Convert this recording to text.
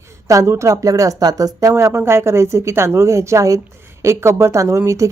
तांदूळ तर आपल्याकडे असतातच, त्यामुळे आपण काय करायचे की तांदूळ घ्यायचे आहेत. एक कपभर तांदूळ मी इथे.